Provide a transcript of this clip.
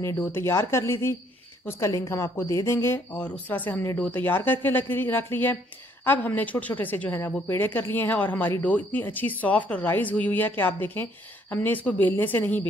हमने डो तैयार कर ली थी, उसका लिंक हम आपको दे देंगे और उस तरह से हमने डो तैयार करके रख ली है। अब हमने छोटे छोटे से जो है ना वो पेड़े कर लिए हैं और हमारी डो इतनी अच्छी सॉफ्ट और राइज हुई हुई है कि आप देखें हमने इसको बेलने से नहीं।